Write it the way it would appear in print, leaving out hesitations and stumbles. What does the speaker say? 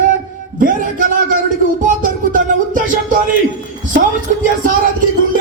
వేరే కళాకారుడికి ఉపాధి దొరుకుతున్న ఉద్దేశంతో సాంస్కృతిక సారథికి గుండె.